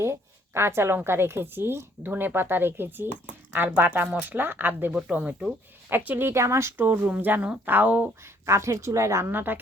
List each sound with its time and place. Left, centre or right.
0.0 s a woman's voice: right
4.9 s speech: centre
5.9 s a woman's voice: right
6.8 s speech: right
8.2 s a woman's voice: right
9.3 s speech: right